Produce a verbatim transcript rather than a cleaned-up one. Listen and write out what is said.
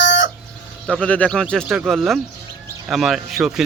তো আপনাদের দেখানোর চেষ্টা করলাম আমার শৌখিন।